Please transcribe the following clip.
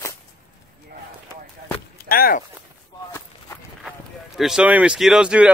Ow! There's so many mosquitoes, dude.